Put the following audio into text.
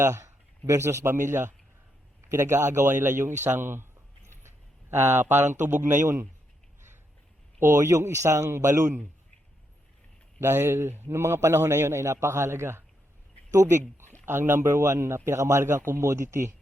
Versus pamilya. Pinag-aagawan nila yung isang parang tubog na yun o yung isang balon. Dahil noong mga panahon na yun ay napakahalaga. Tubig ang number one na pinakamahalagang commodity.